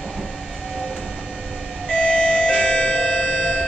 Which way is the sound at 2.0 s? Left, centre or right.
Centre.